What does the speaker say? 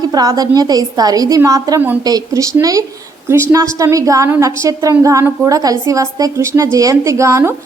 ప్రాధాన్యత ఇస్తారు. ఇది మాత్రం ఉంటే కృష్ణాష్టమి గాను నక్షత్రం గాను కూడా కలిసి వస్తే కృష్ణ జయంతి గాను.